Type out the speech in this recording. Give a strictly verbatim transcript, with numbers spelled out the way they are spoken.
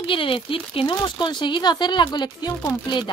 Quiere decir que no hemos conseguido hacer la colección completa.